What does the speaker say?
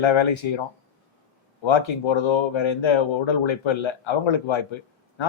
எல்லா வேலையும் செய்கிறோம், வாக்கிங் போகிறதோ வேற எந்த உடல் உழைப்போ இல்லை, அவங்களுக்கு வாய்ப்பு.